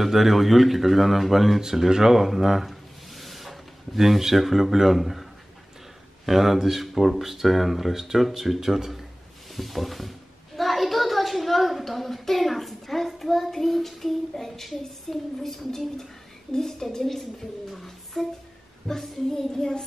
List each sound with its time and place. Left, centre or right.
0.0 s a man's voice: centre
1.9 s speech: centre
2.1 s speech: centre
2.7 s a sound: centre
6.2 s speech: centre
9.6 s a sound: centre